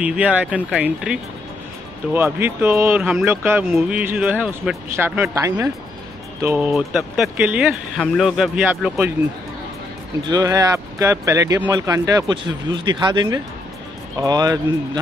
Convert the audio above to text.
PVR icon का entry. तो अभी तो हम लोग का मूवी जो है उसमें स्टार्ट में टाइम है, तो तब तक के लिए हम लोग अभी आप लोग को जो है आपका पैलेडियम मॉल का अंदर कुछ व्यूज़ दिखा देंगे। और।